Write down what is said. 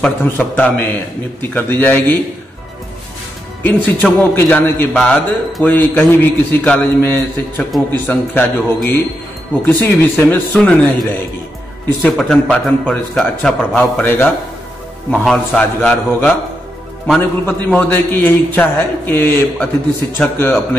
प्रथम सप्ताह में नियुक्ति कर दी जाएगी। इन शिक्षकों के जाने के बाद कोई कहीं भी किसी कॉलेज में शिक्षकों की संख्या जो होगी वो किसी भी विषय में शून्य नहीं रहेगी, जिससे पठन पाठन पर इसका अच्छा प्रभाव पड़ेगा, माहौल साजगार होगा। माननीय कुलपति महोदय की यही इच्छा है कि अतिथि शिक्षक अपने।